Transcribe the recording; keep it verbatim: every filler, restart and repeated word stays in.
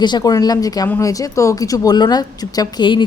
জিজ্ঞাসা করে নিলাম যে কেমন হয়েছে, তো কিছু বললো না, চুপচাপ খেয়েই।